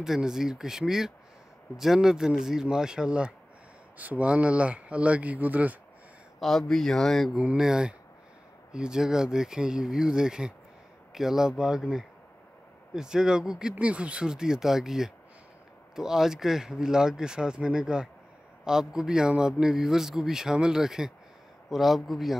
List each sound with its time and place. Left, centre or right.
0.0 s a man's voice: centre
6.4 s speech: centre
7.3 s a man's voice: centre